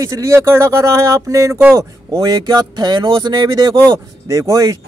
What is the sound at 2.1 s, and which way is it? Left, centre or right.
Speech, right.